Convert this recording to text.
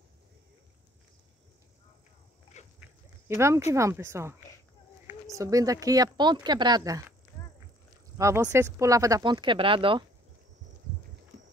E vamos que vamos, pessoal. Subindo aqui a Ponte Quebrada. Ó, vocês que pulavam da Ponte Quebrada, ó.